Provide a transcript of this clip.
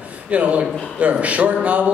You know, like, there are short novels.